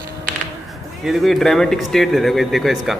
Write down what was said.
ये देखो, ये ड्रामेटिक स्टेट दे देखो, देखो इसका।